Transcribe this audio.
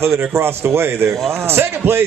Of it across the way there. Wow. Second place.